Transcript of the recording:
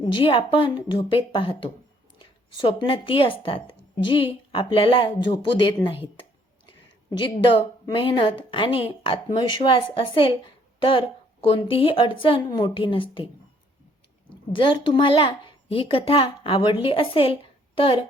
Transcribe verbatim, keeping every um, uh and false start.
जी आपण झोपेत पाहतो. स्वप्न ती असतात जी आपल्याला झोपू देत नाहीत. जिद्द, मेहनत आणि आत्मविश्वास असेल तर कोणतीही अडचण मोठी नसते. जर तुम्हाला ही कथा आवडली असेल तर.